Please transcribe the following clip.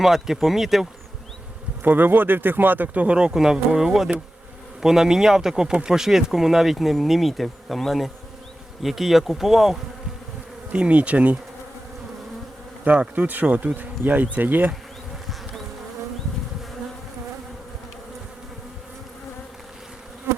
Матки помітив, повиводив тих маток того року, повиводив, понаміняв тако по швидкому навіть не мітив. Там в мене, які я купував, ті мічені. Так, тут що? Тут яйця є.